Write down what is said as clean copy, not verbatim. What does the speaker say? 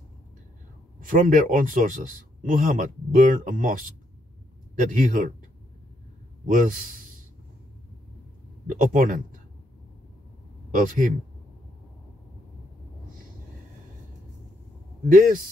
From their own sources, Muhammad burned a mosque that he heard was the opponent of him. This